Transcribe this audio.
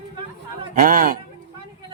हा.